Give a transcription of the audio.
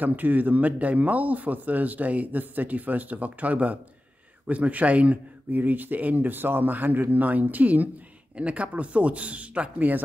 Come to the Midday Mull for Thursday, the 31st of October. With M'Cheyne, we reach the end of Psalm 119, and a couple of thoughts struck me as